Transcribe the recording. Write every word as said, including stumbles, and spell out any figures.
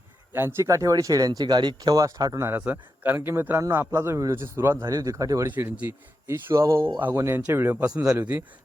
यांची काठेवाडी शेळ्यांची गाडी केव्हा स्टार्ट होणार असं. कारण की मित्रांनो, आपला जो व्हिडिओची सुरुवात झाली होती काठेवाडी शेळ्यांची, ही शिवाभाऊ आगोने यांच्या व्हिडिओपासून झाली होती.